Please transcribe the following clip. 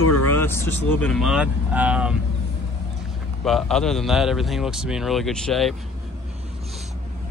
Sort of rust, just a little bit of mud. But other than that, everything looks to be in really good shape.